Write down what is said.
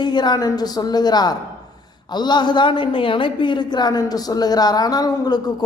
செய்கிறான் என்று சொல்லுகிறார். அல்லாஹுதான் என்னை அனுப்பி இருக்கிறான் என்று சொல்லுகிறார். ஆனால் உங்களுக்கு